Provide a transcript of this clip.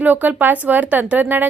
Local पासवर तंत्रज्ञानाच्या.